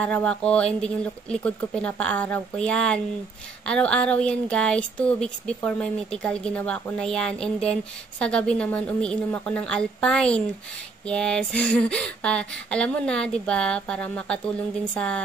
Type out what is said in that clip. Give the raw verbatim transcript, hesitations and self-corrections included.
Ako and then yung likod ko pinapaaraw ko yan. Araw-araw yan guys, two weeks before my medical ginawa ko na yan. And then sa gabi naman umiinom ako ng Alpine. Yes. uh, alam mo na, 'di ba, para makatulong din sa